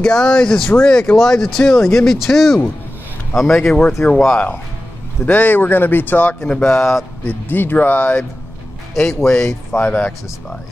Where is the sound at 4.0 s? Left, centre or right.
Left.